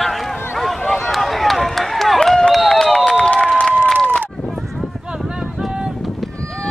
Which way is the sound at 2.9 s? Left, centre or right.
Centre.